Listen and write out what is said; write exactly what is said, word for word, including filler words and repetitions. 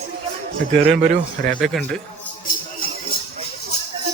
കയറി വരുമ്പോൾ ഒരു രഥമൊക്കെ ഉണ്ട്.